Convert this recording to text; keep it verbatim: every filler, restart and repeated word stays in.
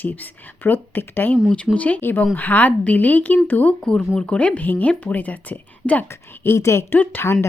Chips, প্রত্যেকটাই মুচমুচে এবং হাত দিলেই কিন্তু কুড়মুড় করে ভেঙে পড়ে যাচ্ছে। যাক, এইটা একটু ঠান্ডা।